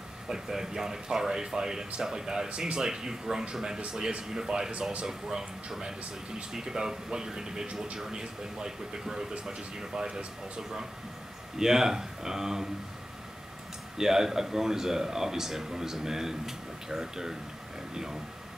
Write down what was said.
Like the Yannick Paré fight and stuff like that. It seems like you've grown tremendously as Unified has also grown tremendously. Can you speak about what your individual journey has been like with the growth as much as Unified has also grown? Yeah. Yeah, I've grown obviously I've grown as a man and my character, and you know,